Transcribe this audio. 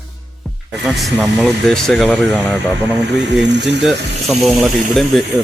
Friends, നമ്മൾ ഉദ്ദേശിച്ച colour ഇതാണ് കേട്ടോ. അപ്പോൾ നമുക്ക് ഈ എൻജിന്റെ സംഭവങ്ങളൊക്കെ ഇവിടെയും.